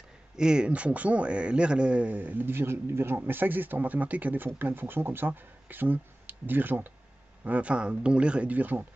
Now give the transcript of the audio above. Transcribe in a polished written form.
Et une fonction, l'aire elle est divergente. Mais ça existe en mathématiques, il y a plein de fonctions comme ça qui sont divergentes. Enfin, dont l'aire est divergente.